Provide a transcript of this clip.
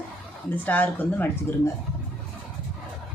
இந்த ஸ்டாருக்கு வந்து மடிச்சுக்கிறோங்க.